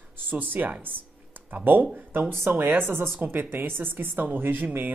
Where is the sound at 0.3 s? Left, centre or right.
Right.